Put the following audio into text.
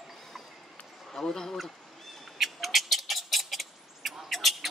តោតោតោ។